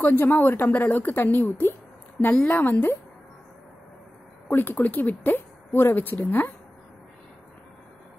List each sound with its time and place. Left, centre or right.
0.0 s a woman's voice: left
4.5 s speech: left